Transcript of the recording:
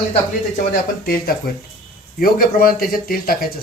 तापली, त्याच्यामध्ये आपण तेल टाकूयात. योग्य प्रमाणात त्याच्यात तेल टाकायचं.